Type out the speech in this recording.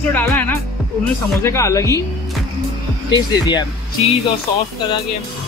जो डाला है ना उन्होंने समोसे का अलग ही टेस्ट दे दिया है, चीज़ और सॉस तरह के।